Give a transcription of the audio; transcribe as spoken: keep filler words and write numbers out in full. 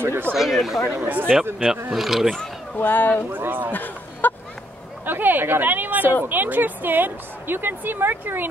Yep, yep, recording. Wow. Okay, if anyone So is interested, you can see Mercury.